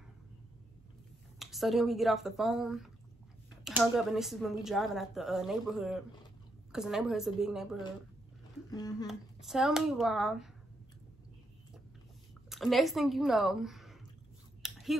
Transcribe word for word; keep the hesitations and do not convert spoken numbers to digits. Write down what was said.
So then we get off the phone, hung up, and this is when we driving at the uh, neighborhood, because the neighborhood's a big neighborhood. Mm-hmm. Tell me why. Next thing you know, he